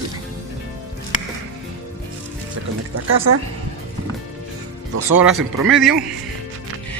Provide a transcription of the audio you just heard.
Se conecta a casa. 2 horas en promedio.